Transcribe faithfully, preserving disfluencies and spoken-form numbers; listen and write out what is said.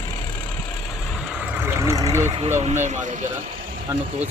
ఇవన్నీ వీడియోస్ కూడా ఉన్నాయి మా దగ్గర. నన్ను తోసి.